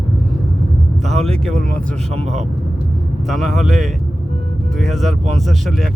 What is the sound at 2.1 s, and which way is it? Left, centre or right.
Speech, right.